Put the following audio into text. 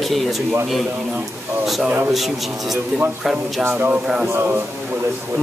Key. That's what you need, you know. So that was huge. He just did an incredible job. I'm really proud of him.